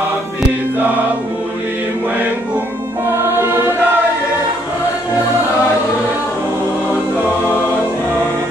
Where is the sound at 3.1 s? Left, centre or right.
Right.